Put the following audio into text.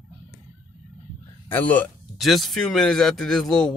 And look, just a few minutes after this little